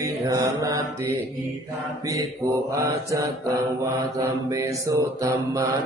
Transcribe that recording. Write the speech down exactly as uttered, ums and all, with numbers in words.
หารติ ภิกขุอาจตังวาธัมเมสุธัมมา